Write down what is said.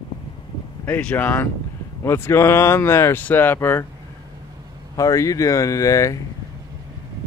Hey, John. What's going on there, Sapper? How are you doing today?